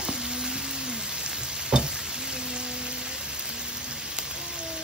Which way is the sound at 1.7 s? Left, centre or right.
Right.